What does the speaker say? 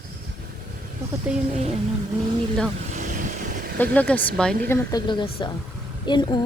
Bakit ayun ay ano, naninilaw. Taglagas ba? Hindi naman taglagas ah. Yan oh.